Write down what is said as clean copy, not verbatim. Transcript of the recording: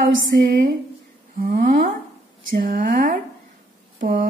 આવશે? હા, ઝાડ.